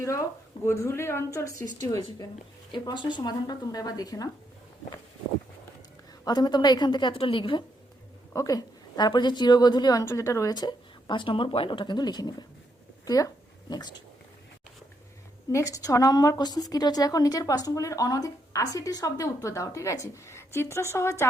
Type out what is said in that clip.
চিরগোধূলি অঞ্চল সৃষ্টি হয়েছে কেন? এই প্রশ্নের সমাধানটা তোমরা এবার দেখে নাও। প্রথমে তোমরা এখান থেকে এতটা লিখবে, ওকে। তারপর যে চিরগোধূলি অঞ্চল যেটা রয়েছে 5 নম্বর পয়েন্ট, ওটা কিন্তু লিখে নেবে। ক্লিয়ার? নেক্সট 6 নম্বর কোশ্চেন কি রয়েছে দেখো, নিচের প্রশ্নগুলির অনধিক 80টি শব্দে উত্তর দাও, ঠিক আছে। চিত্রসহ